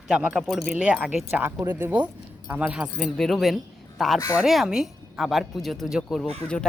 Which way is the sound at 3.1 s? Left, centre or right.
Centre.